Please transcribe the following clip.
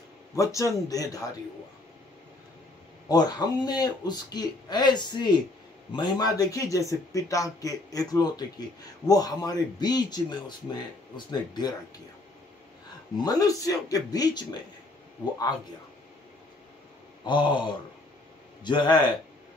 वचन देहधारी हुआ और हमने उसकी ऐसी महिमा देखी जैसे पिता के एकलौते की। वो हमारे बीच में उसने डेरा किया, मनुष्यों के बीच में वो आ गया और जो है।